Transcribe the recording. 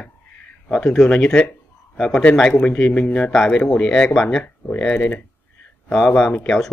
Đó, thường thường là như thế. Còn trên máy của mình thì mình tải về trong ổ đĩa E các bạn nhé, ổ đĩa E đây này. Đó, và mình kéo xuống.